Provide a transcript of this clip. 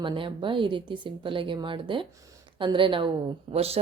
ಮನೆ ಹಬ್ಬ ಈ ರೀತಿ ಸಿಂಪಲಾಗಿ ಮಾಡಿದೆ. ಅಂದರೆ ನಾವು ವರ್ಷ.